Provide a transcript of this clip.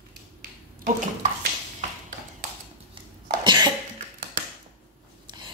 Ok.